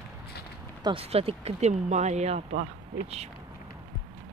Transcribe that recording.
Da, frate, cât de mare e apa. Deci.